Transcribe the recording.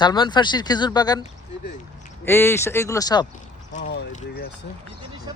সালমান ফার্সির খেজুর বাগান এইগুলো সব। হ্যাঁ, এদিকে আছে।